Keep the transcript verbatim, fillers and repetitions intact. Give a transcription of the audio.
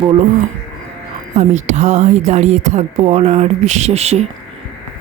বলো, আমি ঠায় দাঁড়িয়ে থাকবো অনার বিশ্বাসে।